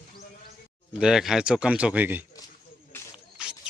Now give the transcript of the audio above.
देख हाय चौकम चौक हो गई।